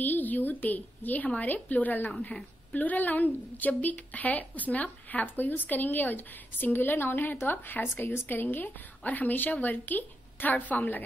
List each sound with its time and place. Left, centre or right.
0.0 s a woman's voice: left